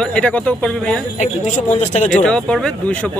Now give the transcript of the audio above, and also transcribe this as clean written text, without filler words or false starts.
এটা কত পড়বে ভাইয়া? একই 250 টাকা জোড়া। এটাও পড়বে 200।